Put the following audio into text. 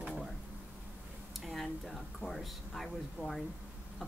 And of course, I was born a